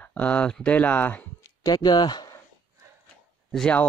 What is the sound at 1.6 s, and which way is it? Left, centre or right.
Speech, left.